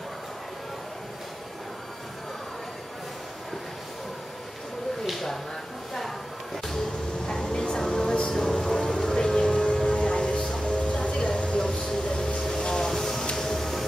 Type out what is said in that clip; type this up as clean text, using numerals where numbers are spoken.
这不是可以转吗？对啊，海平面上就会使我们被淹没，越来越少，就是它这个流失的意思。哦。